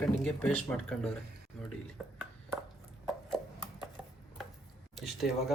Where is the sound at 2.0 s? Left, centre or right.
Centre.